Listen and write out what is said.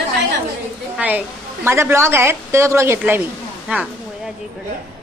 हाय, माझा ब्लॉग आहे, तेव्हा तुला घेतलाय मी. हा, आजीकडे.